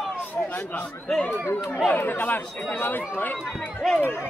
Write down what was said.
Venga, entra. Este va visto, ¿eh?